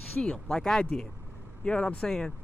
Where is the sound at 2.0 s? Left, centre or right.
Centre.